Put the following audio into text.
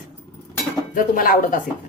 जर तुम्हाला आवडत असेल तर.